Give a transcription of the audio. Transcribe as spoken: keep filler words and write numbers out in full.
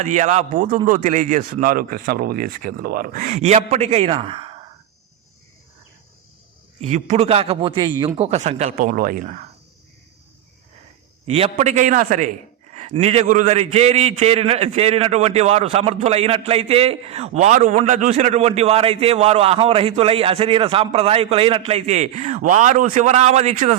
అది ఎలా పోతుందో తెలియజేస్తున్నారు కృష్ణప్రభు దేశికేంద్రుల వారు. ఎప్పటికైనా, ఇప్పుడు కాకపోతే ఇంకొక సంకల్పంలో అయినా, ఎప్పటికైనా సరే నిజ గురుదరి చేరి చేరిన చేరినటువంటి వారు సమర్థులైనట్లయితే, వారు ఉండజూసినటువంటి వారైతే, వారు అహంరహితులై అశరీర సాంప్రదాయకులైనట్లయితే, వారు శివరామ దీక్షిత.